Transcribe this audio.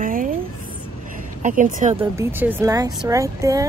Guys, I can tell the beach is nice right there.